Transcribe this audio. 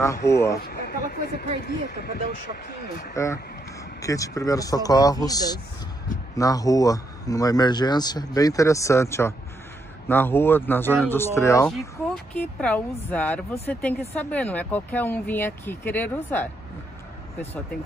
Na rua. É aquela coisa cardíaca para dar um choquinho. É. Kit primeiros socorros na rua, numa emergência, bem interessante, ó. Na rua, na zona industrial. Lógico que para usar você tem que saber, não é qualquer um vir aqui querer usar. A pessoa tem que